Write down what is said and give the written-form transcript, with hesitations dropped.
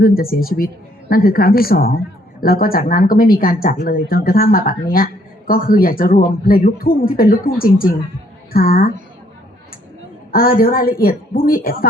พึ่งจะเสียชีวิต นั่นคือครั้งที่สองแล้วก็จากนั้นก็ไม่มีการจัดเลยจนกระทั่งมาบัดนี้ก็คืออยากจะรวมเพลงลูกทุ่งที่เป็นลูกทุ่งจริงๆค่ะ เดี๋ยวรายละเอียดพรุ่งนี้ฟัง